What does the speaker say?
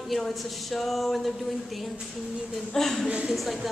You know, it's a show and they're doing dancing and things like that.